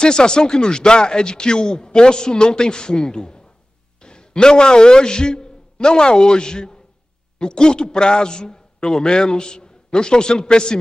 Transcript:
Sensação que nos dá é de que o poço não tem fundo. Não há hoje, no curto prazo, pelo menos, não estou sendo pessimista.